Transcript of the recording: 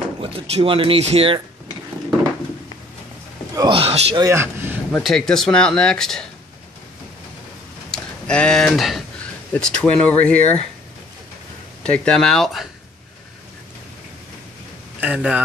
With the two underneath here. Oh, I'll show you. I'm gonna take this one out next. And its twin over here. Take them out. And